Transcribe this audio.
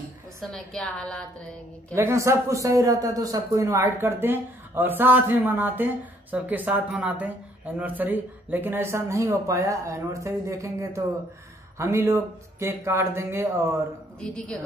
उस समय क्या हालात रहेंगे क्या। लेकिन सब कुछ सही रहता है तो सबको इनवाइट करते हैं और साथ में मनाते हैं, सबके साथ मनाते हैं एनिवर्सरी। लेकिन ऐसा नहीं हो पाया। एनिवर्सरी देखेंगे तो हम ही लोग केक काट देंगे और दीदी के।